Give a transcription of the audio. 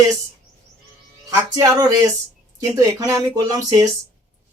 থাকছে আরও রেস, কিন্তু এখানে আমি করলাম শেষ।